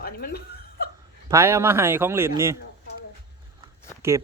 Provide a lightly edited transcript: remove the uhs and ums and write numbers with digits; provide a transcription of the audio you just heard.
อันนี้มัน ไผเอามาให้ของเล่นนี่ เก็บ